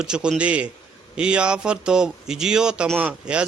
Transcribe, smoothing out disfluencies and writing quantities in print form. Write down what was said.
పుచ్చుకుంది. ఈ ఆఫర్తో జియో తమ.